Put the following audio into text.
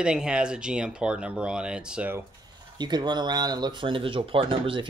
Everything has a GM part number on it, so you could run around and look for individual part numbers if